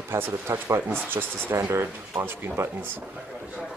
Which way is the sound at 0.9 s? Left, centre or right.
Right.